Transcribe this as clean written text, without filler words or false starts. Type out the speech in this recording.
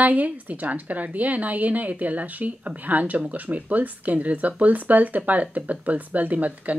NIA इसदी जांच करा'रदी ऐ। NIA नै एह् तलाशी अभियान जम्मू कश्मीर पुलस, केंद्री रिजर्व पुलस बल ते भारत तिब्बत पुलस बल दी मदद कन्नै।